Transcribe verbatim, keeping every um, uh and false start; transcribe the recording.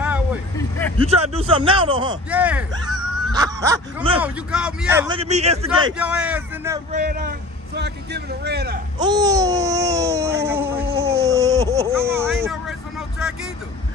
Highway. You trying to do something now though, huh? Yeah. Come look. On, you called me out. Hey, look at me instigate. Jump your ass in that red eye so I can give it a red eye. Ooh. Come on, I ain't no race on no track either.